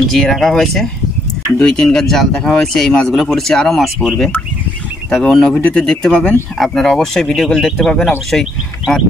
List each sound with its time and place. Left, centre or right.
0.1 s speech: centre
1.6 s speech: centre
1.9 s speech: centre
6.6 s speech: centre